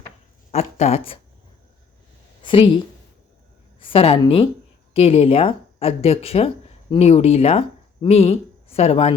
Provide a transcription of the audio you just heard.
आत्ताच श्री सरांनी केलेल्या अध्यक्ष निवडीला मी सर्वां.